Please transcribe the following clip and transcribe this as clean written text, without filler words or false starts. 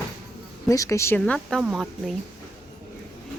Знижка ще на томатний.